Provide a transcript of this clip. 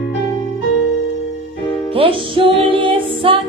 Che scioglie.